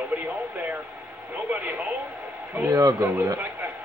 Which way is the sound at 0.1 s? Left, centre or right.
Right.